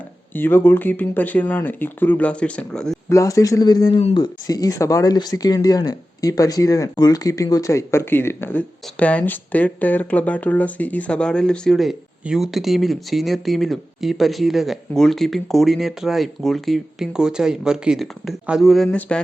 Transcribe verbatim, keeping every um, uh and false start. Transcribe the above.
യുവ goal keeping പരിശീലകനാണ് ഇക്കുറി ബ്ലാസ്റ്റേഴ്സിനുള്ളത്. ബ്ലാസ്റ്റേഴ്സിൽ വരുന്നതിന് മുമ്പ് സി ഇ സബാഡൽ എഫ് സിക്ക് വേണ്ടിയാണ് ഈ പരിശീലകൻ ഗോൾ കീപ്പിംഗ് കോച്ചായി വർക്ക് ചെയ്തിരുന്നത്. Spanish third tyre ക്ലബായിട്ടുള്ള C E സബാഡൽ F സിയുടെ യൂത്ത് ടീമിലും സീനിയർ ടീമിലും ഈ പരിശീലകൻ goal keeping കോർഡിനേറ്ററായും goal keeping കോച്ചായും work ചെയ്തിട്ടുണ്ട്. അതുപോലെ തന്നെ സ്പാനിഷ്.